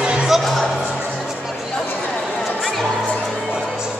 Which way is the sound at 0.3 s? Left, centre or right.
Centre.